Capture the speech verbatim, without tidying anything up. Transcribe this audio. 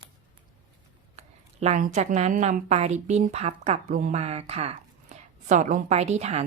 หลังจากนั้นนำปลายริบบิ้นพับกลับลงมาค่ะ สอดลงไปที่ฐาน